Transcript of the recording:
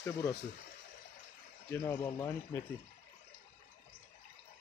İşte burası. Cenab-ı Allah'ın hikmeti.